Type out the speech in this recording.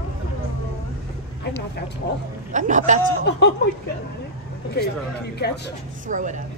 I'm not that tall. I'm not that tall. Oh my god. Okay, can you catch? Throw it up.